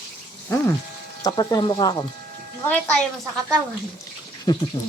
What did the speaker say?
Tapat ko sa mukha ko. Bakit tayo mo sa katawan?